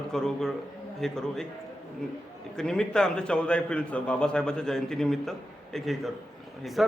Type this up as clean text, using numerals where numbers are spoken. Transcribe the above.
करू, हे करू. एक एक निमित्त आमच्या 14 एप्रिलचं बाबासाहेबाच्या जयंतीनिमित्त एक हे करू.